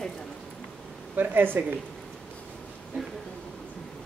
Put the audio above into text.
पर ऐसे गई।